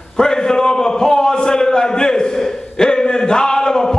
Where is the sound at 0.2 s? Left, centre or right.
Left.